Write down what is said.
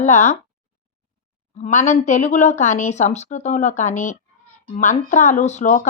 మనం తెలుగులో కానీ సంస్కృతంలో కానీ మంత్రాలు, శ్లోకాలు.